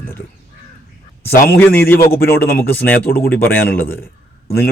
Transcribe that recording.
സാമൂഹ്യ നീതി വകുപ്പിനോട് നമുക്ക് സ്നേഹത്തോടു കൂടി പറയാനുള്ളത്, നിങ്ങൾ